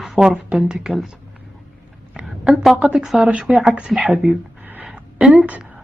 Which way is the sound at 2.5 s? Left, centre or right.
Centre.